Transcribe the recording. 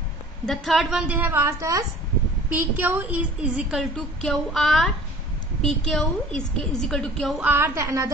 The third one they have asked us, PQ is equal to QR, PQ is equal to QR. The another